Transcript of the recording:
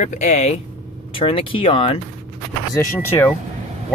Trip A, turn the key on, position 2.